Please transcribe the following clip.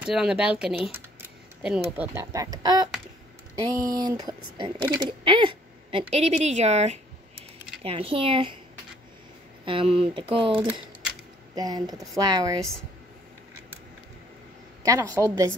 It on the balcony. Then we'll build that back up and put an itty bitty jar down here. The gold. Then put the flowers. Gotta hold this.